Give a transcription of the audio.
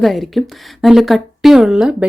നല്ല കട്ടിയുള്ള.